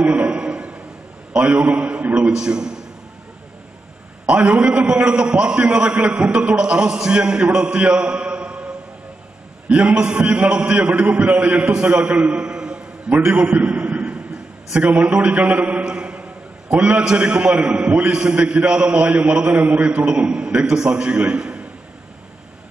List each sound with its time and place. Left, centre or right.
0.0 s a sound: centre
1.3 s a man's voice: centre
4.3 s a man's voice: centre
9.7 s a man's voice: centre
15.8 s a sound: centre
16.7 s a man's voice: centre